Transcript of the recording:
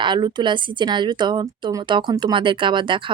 আলু তোলার সিজন আসবে তখন তোমাদেরকে আবার দেখা।